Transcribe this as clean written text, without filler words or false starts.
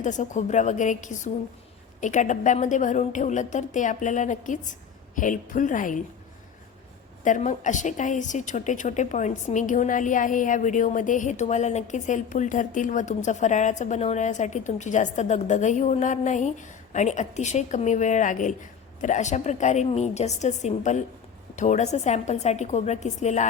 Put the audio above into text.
तसं खोबरं वगैरे खिसून एका डब्यामध्ये भरून ठेवलं तर ते आपल्याला नक्कीच हेल्पफुल राहील. तर मग असे काहीसे छोटे छोटे पॉईंट्स मी घेऊन आली आहे ह्या व्हिडिओमध्ये. हे तुम्हाला नक्कीच हेल्पफुल ठरतील व तुमचं फराळाचं बनवण्यासाठी तुमची जास्त दगदगही होणार नाही आणि अतिशय कमी वेळ लागेल. तर अशा प्रकारे मी जस्ट सिम्पल थोडंसं सॅम्पलसाठी खोबरं किसलेलं.